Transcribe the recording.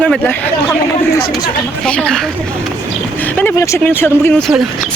Görmediler. Şaka. Ben de vlog çekmeyi unutuyordum. Bugün unutmadım.